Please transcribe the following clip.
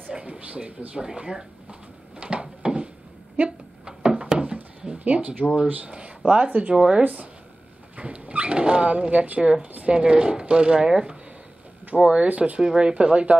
Your safe is right here. Yep. Thank you. Lots of drawers. Lots of drawers. You got your standard blow dryer drawers, which we've already put like